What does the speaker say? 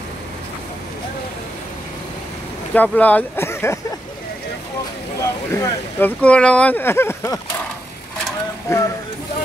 Chop Lord. That's cool, man.